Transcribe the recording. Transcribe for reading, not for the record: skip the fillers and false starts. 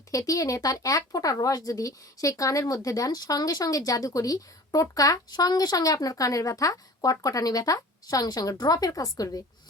থেতিয়ে এনে তার এক ফোঁটা রস যদি সেই কানের মধ্যে দেন, সঙ্গে সঙ্গে জাদুকরি টোটকা, সঙ্গে সঙ্গে আপনার কানের ব্যথা, কটকটানি ব্যথা সঙ্গে সঙ্গে ড্রপের কাজ করবে।